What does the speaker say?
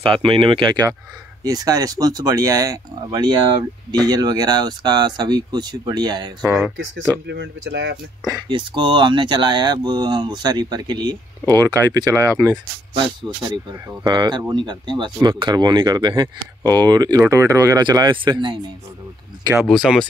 7 महीने में क्या क्या? इसका रिस्पॉन्स बढ़िया है, बढ़िया डीजल वगैरह उसका सभी कुछ बढ़िया है। हाँ, किस किस इम्प्लीमेंट पे चलाया आपने? इसको हमने चलाया है भूसा रीपर के लिए। और काई पे चलाया आपने? बस भूसा रीपर पे। हाँ, बखर बोनी करते हैं बस। बखर बोनी करते हैं। और रोटोवेटर वगैरह चलाया इससे? नहीं, रोटोवेटर। क्या भूसा मशीन?